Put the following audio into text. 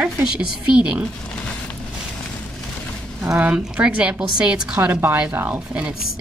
Starfish is feeding, for example, say it's caught a bivalve and it's